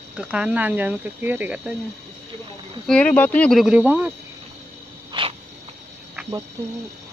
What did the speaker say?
Ke kanan, jangan ke kiri katanya. Ke kiri batunya gede-gede banget. Batu.